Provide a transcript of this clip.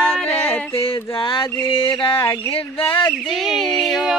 रे तेजाजी रा गिरधर जी।